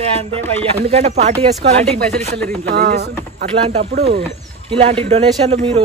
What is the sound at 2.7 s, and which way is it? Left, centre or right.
Speech, right.